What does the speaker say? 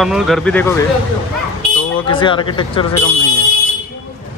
हम लोग घर भी देखोगे तो वो किसी आर्किटेक्चर से कम नहीं है।